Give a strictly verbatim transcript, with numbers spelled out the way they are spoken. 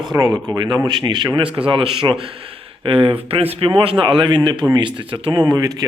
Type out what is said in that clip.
Роликовий, на мощніший. Вони сказали, що е, в принципі можна, але він не поміститься. Тому ми відкинули.